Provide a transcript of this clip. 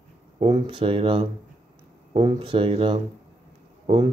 Om Sai Ram, Om Sai Ram, Om.